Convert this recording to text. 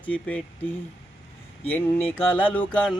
పెట్టి ఎన్ని కలలు కన్నా.